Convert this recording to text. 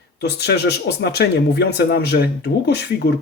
Dostrzeżesz oznaczenie mówiące nam, że długość figur.